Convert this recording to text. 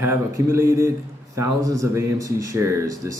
Have accumulated thousands of AMC shares. This